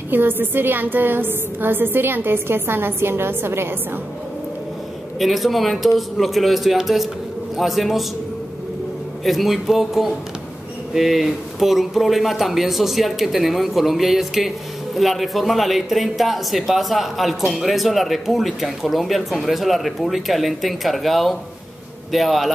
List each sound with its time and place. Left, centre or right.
0.1 s a woman's voice: right
5.2 s speech: centre
9.2 s speech: centre